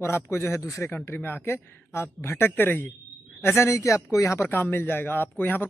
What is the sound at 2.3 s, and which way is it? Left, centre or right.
Speech, left.